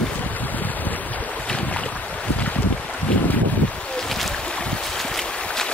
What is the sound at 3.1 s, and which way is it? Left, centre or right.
Boat, left.